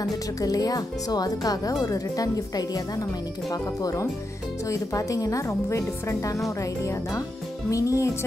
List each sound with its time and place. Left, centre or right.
0.4 s a woman's voice: left